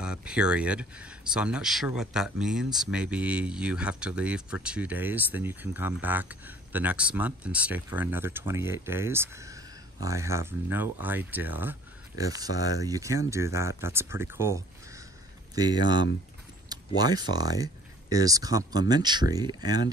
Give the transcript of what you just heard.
period. So I'm not sure what that means. Maybe you have to leave for 2 days, then you can come back the next month and stay for another 28 days. I have no idea. If you can do that, that's pretty cool. The Wi-Fi is complimentary and